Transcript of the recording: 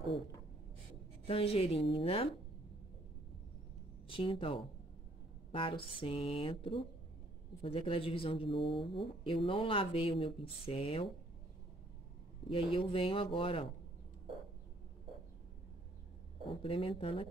Cor tangerina, tinta, ó, para o centro. Vou fazer aquela divisão de novo. Eu não lavei o meu pincel. E aí, eu venho agora, ó, complementando aqui.